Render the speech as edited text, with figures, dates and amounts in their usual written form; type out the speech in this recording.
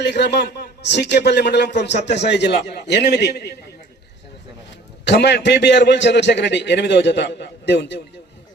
గ్రామం, సీకేపల్లి మండలం, ఫ్రమ్ సత్యసాయి జిల్లా. 8 command PBR bull Chandrasekhar Reddy 8వ జత. దేవుని.